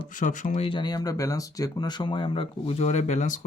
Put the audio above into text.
সব সময়ই জানি আমরা ব্যালেন্স, যে কোনো সময় আমরা জোরে ব্যালেন্স।